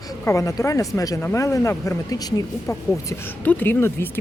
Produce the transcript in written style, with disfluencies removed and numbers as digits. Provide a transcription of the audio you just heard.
Кава натуральна, смажена, мелена в герметичній упаковці. Тут рівно 200.